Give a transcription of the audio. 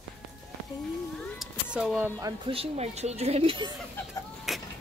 So, I'm pushing my children.